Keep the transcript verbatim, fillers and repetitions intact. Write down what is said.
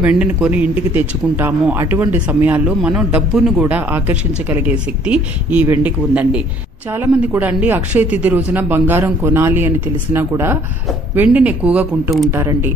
వెండిని కొని ఇంటికి తెచ్చుకుంటామో అటువంటి సమయాల్లో మనం డబ్బును కూడా ఆకర్షించగలిగే శక్తి ఈ వెండికి ఉందండి. చాలా మంది కూడా అండి అక్షయ తిథి రోజున బంగారం కొనాలి అని తెలిసినా కూడా వెండిని ఎక్కువగా కొంటూ ఉంటారండి.